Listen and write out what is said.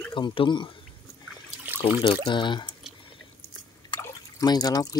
Không trúng cũng được mấy cá lóc.